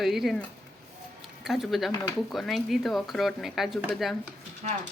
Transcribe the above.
હિરેન કાજુ બદામનો ભૂકો નાખી દીધો, અખરોટ ને કાજુ બદામ. હા.